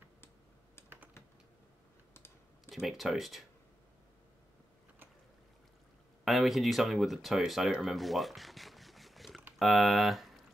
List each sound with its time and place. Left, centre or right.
0.8 s typing: left
2.1 s computer keyboard: left
2.7 s speech: centre
6.2 s speech: centre
7.8 s a sound: centre
9.6 s speech: centre